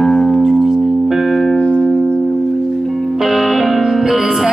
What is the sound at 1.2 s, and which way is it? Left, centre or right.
Music, centre.